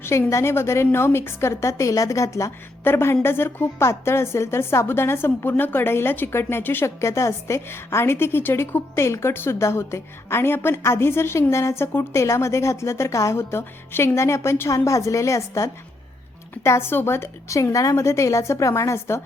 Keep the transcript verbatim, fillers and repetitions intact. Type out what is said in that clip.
शेंगदाणे वगैरे न मिक्स करता तेलात घातला तर भांडं जर खूप पातळ असेल तर साबुदाणा संपूर्ण कढईला चिकटण्याची शक्यता असते आणि ती खिचडी खूप तेलकटसुद्धा होते. आणि आपण आधी जर शेंगदाण्याचा कूट तेलामध्ये घातलं तर काय होतं, शेंगदाणे आपण छान भाजलेले असतात, त्याचसोबत शेंगदाण्यामध्ये तेलाचं प्रमाण असतं.